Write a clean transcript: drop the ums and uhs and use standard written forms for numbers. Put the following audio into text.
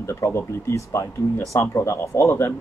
The probabilities by doing a sum product of all of them.